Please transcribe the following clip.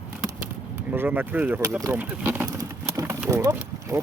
Може, накрий його відром. О, оп.